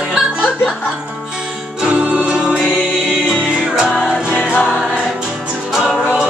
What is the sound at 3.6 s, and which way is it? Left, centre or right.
Music, centre.